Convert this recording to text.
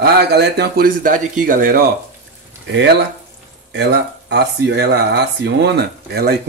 Ah, galera, tem uma curiosidade aqui, galera, ó. Ela aciona, ela